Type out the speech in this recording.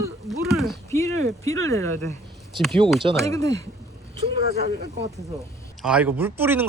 물을 비를 내려야 돼. 지금 비 오고 있잖아요. 아니 근데 충분하지 않을 것 같아서. 아, 이거 물 뿌리는.